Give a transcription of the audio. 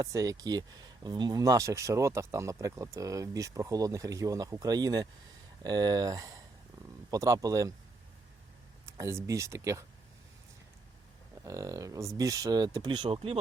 Які в наших широтах, там, наприклад, в більш прохолодних регіонах України, потрапили з більш теплішого клімату.